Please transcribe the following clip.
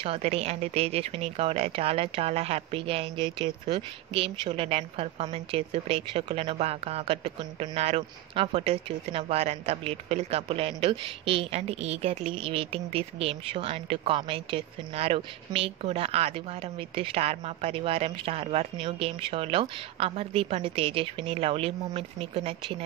Chowdary and Tejaswini Gowda చాలా చాలా హ్యాపీగా ఎంజాయ్ చేస్తూ గేమ్ షోలో డ్యాన్స్ పర్ఫార్మెన్స్ చేస్తూ ప్రేక్షకులను బాగా ఆకట్టుకుంటున్నారు. ఆ ఫొటోస్ చూసిన వారంతా beautiful couple and eagerly waiting this game show అంటూ కామెంట్ చేస్తున్నారు. మీకు కూడా ఆదివారం విత్ స్టార్ మా పరివారం star wars new game షోలో Amardeep and Tejaswini lovely moments మీకు నచ్చిన.